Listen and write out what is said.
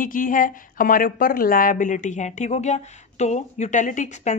की है, हमारे ऊपर लायबिलिटी है, ठीक हो गया। तो यूटिलिटी एक्सपेंस।